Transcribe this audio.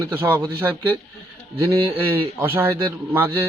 সভাপতি সাহেবকে, যিনি এই অসহায়দের মাঝে।